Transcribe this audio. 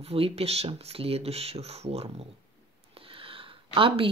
Выпишем следующую формулу. Объем.